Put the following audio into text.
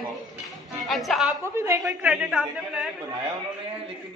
अच्छा, आपको भी नहीं कोई क्रेडिट, आपने बनाया? बनाया उन्होंने है, लेकिन।